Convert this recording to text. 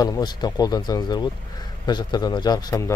Барлығын осы жақтан қолдансаңыздар болады. Мына жақтарда ана жарық шамдар.